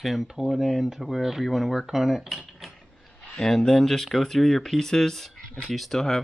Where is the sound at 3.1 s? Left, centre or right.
Left.